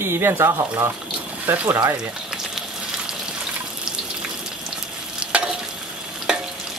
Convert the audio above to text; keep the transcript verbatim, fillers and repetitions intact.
第一遍炸好了，再复炸一遍。